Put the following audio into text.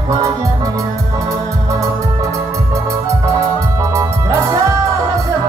Guayania. Gracias, gracias.